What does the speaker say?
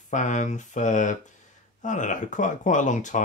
fan for, I don't know, quite a long time.